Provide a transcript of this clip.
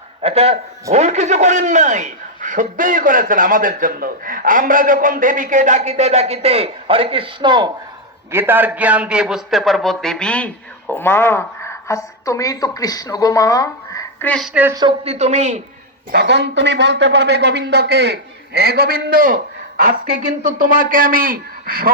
এটা ভুল কিছু করেন নাই, শুদ্ধই করেছেন আমাদের জন্য। আমরা যখন দেবীকে ডাকিতে ডাকিতে হরে কৃষ্ণ গীতার জ্ঞান দিয়ে বুঝতে পারবো, দেবী ও মা, আজ তুমি তো কৃষ্ণ গো মা, কৃষ্ণের শক্তি তুমি। তখন তুমি বলতে পারবে গোবিন্দকে, হে গোবিন্দ, আজকে কিন্তু তোমাকে আমি।